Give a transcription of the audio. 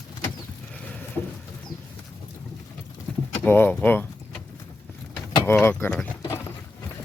Во, во. Во, король.